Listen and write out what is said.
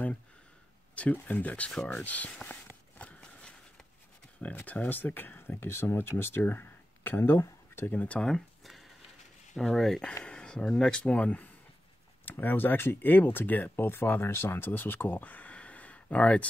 Two index cards. Fantastic. Thank you so much, Mr. Kendall, for taking the time. All right, so our next one. I was actually able to get both father and son, so this was cool. All right,